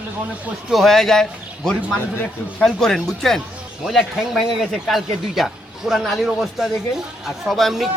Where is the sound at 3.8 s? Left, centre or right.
Centre.